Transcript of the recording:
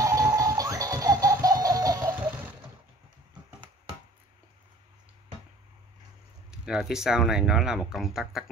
Rồi phía sau này nó là một công tắc tắt.